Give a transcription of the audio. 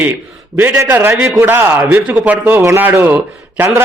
BTech Ravi కూడా విరుచుకుపడుతూ ఉన్నాడు.